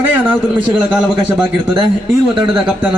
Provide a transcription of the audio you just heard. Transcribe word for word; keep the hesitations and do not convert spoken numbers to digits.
ಕೊನೆಯ ನಾಲ್ಕು ನಿಮಿಷಗಳ ಕಾಲಾವಕಾಶ ಬಾಕಿ ಇರ್ತದೆ. ಇರುವ ತಂಡದ ಕಪ್ತಾನ.